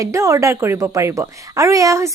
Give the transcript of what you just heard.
খাদ্য অৰ্ডাৰ কৰিব পাৰিব। আৰু এয়া হৈছে।